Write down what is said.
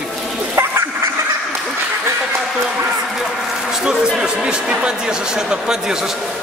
Это потом ты себе. Что ты смеешь? Миш, ты поддержишь это, поддержишь.